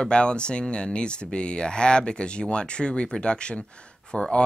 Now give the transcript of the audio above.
Balancing needs to be had because you want true reproduction for all.